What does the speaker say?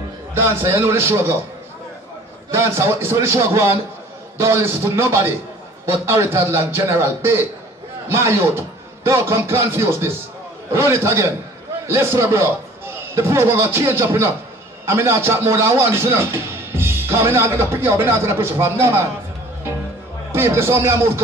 Dancer, you know the show go. Dancer, it's when the show go on. Don't listen to nobody but Harry Toddler and General B. My youth, don't come confuse this. Run it again. Listen, bro. The program gonna change up, you know. I mean, not chat more than once, you know. Cause I not gonna pick you up, I not gonna pressure from no man. People, so me I move.